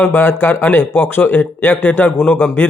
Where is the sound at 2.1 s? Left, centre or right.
Left.